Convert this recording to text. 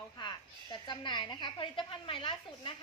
ค่ะจัดจำหน่ายนะคะ ผลิตภัณฑ์ใหม่ล่าสุดนะคะ